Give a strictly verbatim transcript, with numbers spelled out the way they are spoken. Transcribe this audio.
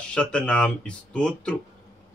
शतनाम स्तोत्र।